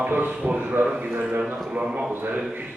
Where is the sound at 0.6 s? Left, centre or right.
Right.